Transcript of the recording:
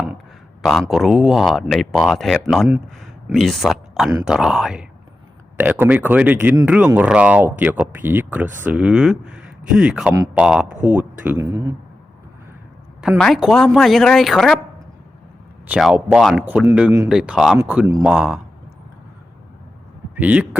ต่างก็รู้ว่าในป่าแถบนั้นมีสัตว์อันตราย แต่ก็ไม่เคยได้ยินเรื่องราวเกี่ยวกับผีกระสือ ที่คำปาพูดถึง ท่านหมายความว่าอย่างไรครับ ชาวบ้านคนหนึ่งได้ถามขึ้นมา ผีก